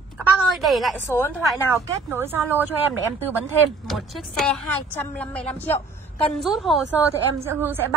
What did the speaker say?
Các bác ơi, để lại số điện thoại nào kết nối Zalo cho em để em tư vấn thêm. Một chiếc xe 255 triệu. Cần rút hồ sơ thì em sẽ Hương sẽ.